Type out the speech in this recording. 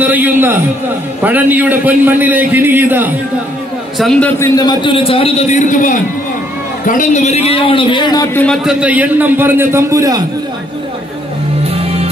നിറയുന്ന പഴനിയുടെ പൊന്മണ്ണിലേക്ക് ഇനിയിതാ ചന്തത്തിന്റെ മറ്റൊരു ചാരുത തീർക്കുവാൻ കടന്നു വരികയാണ് വേണാട്ടുമറ്റത്തെ എണ്ണം പറഞ്ഞ തമ്പുരാൻ.